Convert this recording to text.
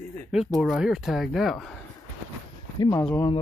This boy right here is tagged out. He might as well unload.